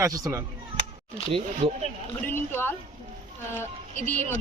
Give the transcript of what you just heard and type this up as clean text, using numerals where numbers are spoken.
ఆశిస్తున్నాను. 3 go. Good evening to all. ఇది.